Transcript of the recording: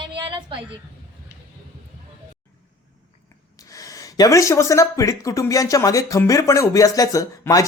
मिळालाच पाहिजे. यावेळी शिवसेना पीडित कुटुंबियांच्या मागे खंबीरपणे उभी असल्याचं माजी